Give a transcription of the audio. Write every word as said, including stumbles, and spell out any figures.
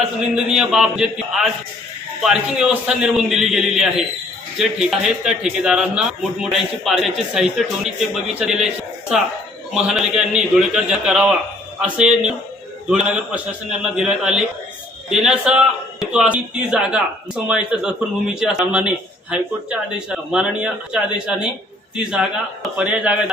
निंदनीय बाब जे ती आज पार्किंग व्यवस्था निर्माण दिली गेलेली आहे. जे ठेके आहेत त्या ठेकेदारांना मोठमोठ्यांची पार्किंगचे साहित्य ठेवून ते बगीचा दिल्याचा महानगरपालिकांनी धुळेकर ज्या करावा असे नि- धुळे नगर प्रशासन यांना देण्यात आले. देण्याचा हेतू अशी ती जागा समाजाच्या दफनभूमीच्या कारणाने हायकोर्टच्या आदेशा माननीय आदेशाने ती जागा पर्याय जागा.